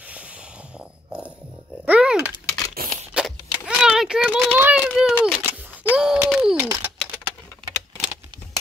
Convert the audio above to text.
I can't believe you! Ooh.